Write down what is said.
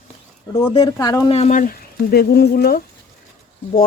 রোদের কারণে আমার বেগুনগুলো বড়।